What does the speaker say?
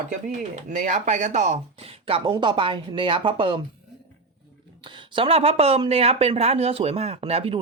ครับพี่นะครับไปกันต่อกับองค์ต่อไปนะครับพระเปิม สำหรับพระเปิมนะครับเป็นพระเนื้อสวยมากนะพี่ดู